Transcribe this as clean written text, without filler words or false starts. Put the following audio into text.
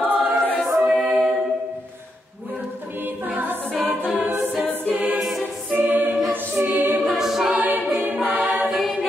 Wilt be the sea, she.